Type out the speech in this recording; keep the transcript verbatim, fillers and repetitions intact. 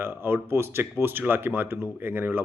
Out post check പോസ്റ്റുകളാക്കി മാറ്റുന്നു എങ്ങനെയുള്ള.